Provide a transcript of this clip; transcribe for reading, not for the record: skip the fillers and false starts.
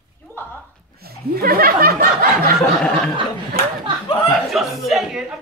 You what? I'm just saying.